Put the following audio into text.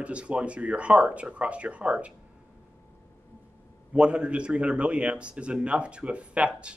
Is flowing through your heart, across your heart, 100 to 300 milliamps is enough to affect